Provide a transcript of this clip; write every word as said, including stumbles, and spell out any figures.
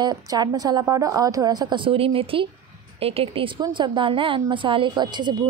Chaat masala powder और थोड़ा सा कसूरी मेथी, एक एक टीस्पून सब डालना है। एंड मसाले को अच्छे से भून।